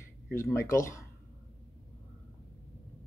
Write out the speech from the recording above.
Here's Michael.